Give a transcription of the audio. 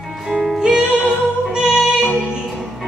You may hear.